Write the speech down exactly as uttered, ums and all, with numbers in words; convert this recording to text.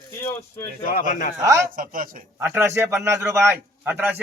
हा? सतराशे. अठराशे पन्नास रुपये, अठराशे.